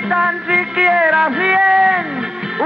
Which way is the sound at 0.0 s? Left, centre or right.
Centre.